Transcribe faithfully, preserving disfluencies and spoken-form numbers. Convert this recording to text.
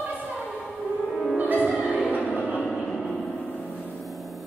Come sei? Come sei?